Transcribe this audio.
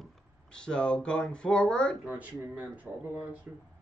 So going forward. Don't you mean Manitoba last year?